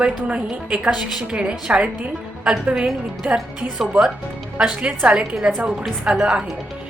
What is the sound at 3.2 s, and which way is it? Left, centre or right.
Speech, right.